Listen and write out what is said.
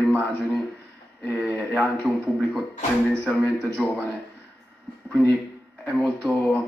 Immagini e anche un pubblico tendenzialmente giovane. Quindi è molto.